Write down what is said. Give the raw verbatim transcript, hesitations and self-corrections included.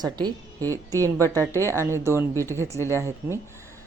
साठी हे तीन बटाटे आणि दोन बीट घेतलेले आहेत मी.